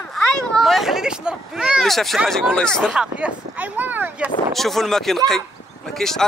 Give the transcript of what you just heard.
ما يخلينيش نربي. اللي شاف شي حاجة يقول الله يستر. Yes. I want. Yes. شوفوا الماء كينقي، ما كاينش.